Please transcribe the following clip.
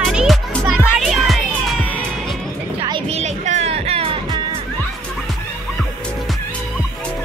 Party हो रही है। I be like.